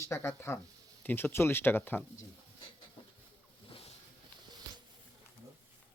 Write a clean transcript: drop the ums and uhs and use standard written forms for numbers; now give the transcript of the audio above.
টাকা থান। 340 টাকা থান। জি।